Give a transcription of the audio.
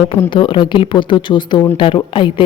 కోపంతో రగిలిపోతూ చూస్తూ ఉంటారు. అయితే.